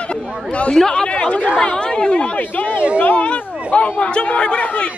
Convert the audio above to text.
No, I wasn't behind you. Oh my Jamari, what that boy?